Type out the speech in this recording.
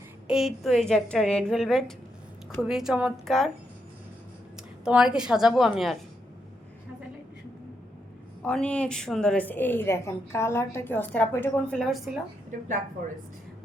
এই তো এই যে একটা রেড ভেলভেট, খুবই চমৎকার। তোমার কি সাজাবো আমি আর? অনেক সুন্দর হয়েছে। এই দেখেন কালারটা কি অস্থির। আপু, এটা কোন ফ্লেভার ছিল? এটা ব্ল্যাক ফরেস্ট।